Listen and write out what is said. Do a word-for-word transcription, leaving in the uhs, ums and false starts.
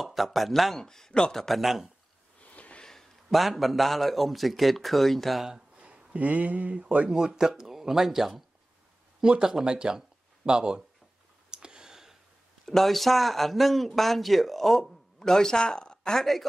តែប៉ុណ្ណឹង ដុះតែប៉ុណ្ណឹង បានបណ្ដាលឲ្យអ៊ំសង្កេតឃើញថា អីហុយងូតទឹកល្មិចចឹង ងូតទឹកល្មិចចឹងបងប្អូន ដោយសារអានឹងបានជាអូ ដោយសារហេតុអី?